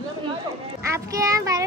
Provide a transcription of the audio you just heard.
आपके यहाँ।